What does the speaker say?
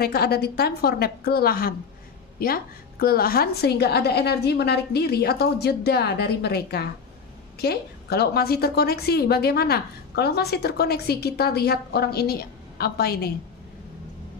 Mereka ada di time for nap, kelelahan. Ya, kelelahan sehingga ada energi menarik diri atau jeda dari mereka. Oke, kalau masih terkoneksi bagaimana? Kalau masih terkoneksi, kita lihat orang ini apa ini?